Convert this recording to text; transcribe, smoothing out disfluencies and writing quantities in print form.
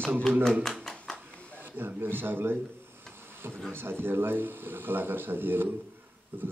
सम्पूर्ण मेयर साहबलाई, पत्रकार साथीहरूलाई र कलाकार साथीहरू।